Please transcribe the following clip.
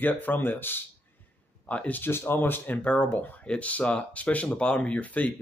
Get from this is just almost unbearable. It's especially on the bottom of your feet.